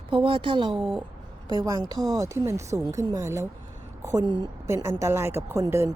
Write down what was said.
เพราะว่าถ้าเราไปวางท่อที่มันสูงขึ้นมาแล้ว คนเป็นอันตรายกับคนเดิน